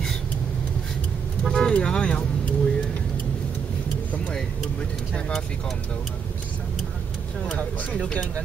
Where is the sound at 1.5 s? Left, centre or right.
Left.